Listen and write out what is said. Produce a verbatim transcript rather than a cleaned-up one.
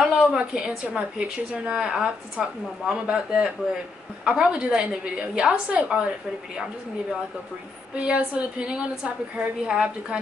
I don't know if I can insert my pictures or not. I have to talk to my mom about that, but I'll probably do that in the video. Yeah, I'll save all of it for the video. I'm just gonna give y'all like a brief. But yeah, so depending on the type of curve you have, the kind